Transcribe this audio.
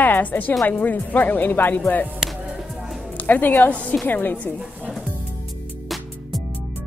And she don't like really flirting with anybody, but everything else she can't relate to.